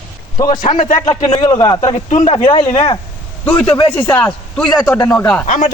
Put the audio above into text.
তোকে সামনে তো 1 লাখ টাকা নিয়ে গেল গা, তোরা কি তুন্ডা ফিরাইলি না? তুই তো বেশি চাস, তুই যাই তোরটা নগা। আমার।